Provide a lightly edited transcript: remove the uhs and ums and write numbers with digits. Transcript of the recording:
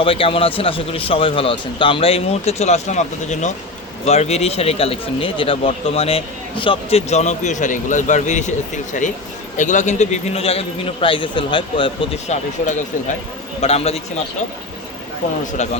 সবাই কেমন আছেন? আশা করি সবাই ভালো আছেন। তো আমরা এই মুহূর্তে চলে আসলাম আপনাদের জন্য বারবেরি শাড়ি কালেকশন নিয়ে, যেটা বর্তমানে সবচেয়ে জনপ্রিয় শাড়ি। এগুলো বারবেরি সিল্ক শাড়ি। এগুলো কিন্তু বিভিন্ন জায়গায় বিভিন্ন প্রাইসে সেল হয়, 2500 2800 টাকা সেল হয়, বাট আমরা দিচ্ছি মাত্র 1500 টাকা।